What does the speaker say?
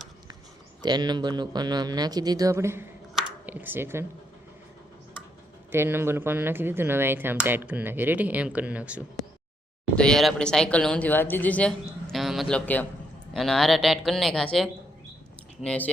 13 નંબરનું પાનું આમ નાખી દીધું આપણે. એક સેકન્ડ, 13 નંબરનું પાનું નાખી દીધું ને હવે અહીંથી આમ ટાઈટ કરી નાખી. રેડી, એમ કરી નાખશું. તો યાર, આપણે સાયકલ ઊંધી વાત દીધી છે, મતલબ કે અને આરા ટાઈટ કરી નાખ્યા છે ને.